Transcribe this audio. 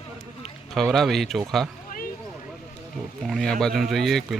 ખવડાવે એ ચોખા. તો પાણી આ બાજુ જોઈએ.